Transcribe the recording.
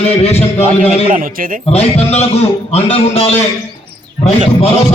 Ration card కానీ రైతన్నలకు అండగా ఉండాలి. రైతు భరోసా.